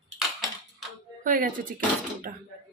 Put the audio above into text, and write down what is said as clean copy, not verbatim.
হয়ে গেছে চিকেন স্টুটা।